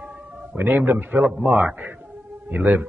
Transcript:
We named him Philip Mark. He lived